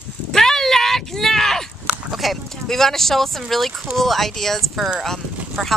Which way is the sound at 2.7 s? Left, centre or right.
Centre.